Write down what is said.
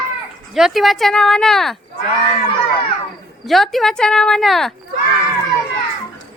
ज्योतिबाच्या नावानं, ज्योतिबाच्या नावानं.